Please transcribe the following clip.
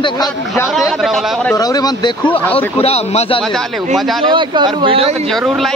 देखा जाते तो रौरे मन देखो और पूरा मजा ले और वीडियो को जरूर लाइक।